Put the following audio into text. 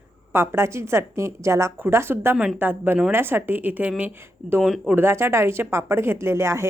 पापडाची चटणी, ज्याला खुडासुद्धा म्हणतात, बनवण्यासाठी इथे मी 2 उडदाच्या डाळीचे पापड घेतलेले आहे.